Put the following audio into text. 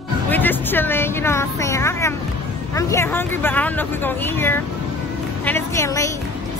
We just chilling, you know what I'm saying? I'm getting hungry, but I don't know if we're gonna eat here. And it's getting late.